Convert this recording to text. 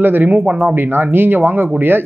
இதை ரிமூவ் பண்ணோம் அப்படின்னா நீங்கள் வாங்கக்கூடிய